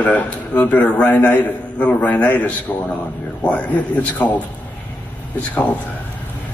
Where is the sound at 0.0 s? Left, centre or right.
Left.